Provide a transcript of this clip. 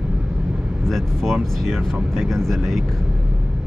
That forms here from Tegernsee Lake.